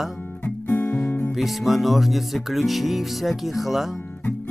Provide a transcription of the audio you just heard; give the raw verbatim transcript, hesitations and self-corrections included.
Письма, ножницы, ключи, всякий хлам.